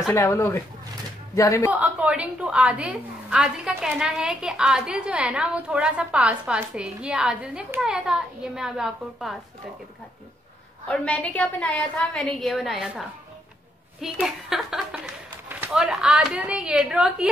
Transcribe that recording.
Level हो गए जाने में। तो अकॉर्डिंग टू आदिल, आदिल का कहना है कि आदिल जो है ना वो थोड़ा सा पास पास है। ये आदिल ने बनाया था, ये मैं अब आपको पास करके दिखाती हूँ। और मैंने क्या बनाया था, मैंने ये बनाया था, ठीक है। और आदिल ने ये ड्रॉ किया।